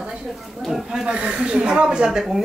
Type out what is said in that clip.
할아버지한테 공.